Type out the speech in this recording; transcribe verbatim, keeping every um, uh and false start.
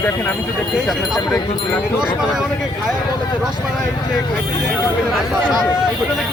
দেখেন, আমি তো দেখতেছি আপনার ক্যামেরায় কি লাগছে। রসমালাই অনেকে খায়, বলে যে রসমালাই যে খাইতে যে। ওটা নাকি।